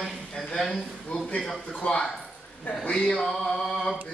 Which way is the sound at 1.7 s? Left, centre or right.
Left.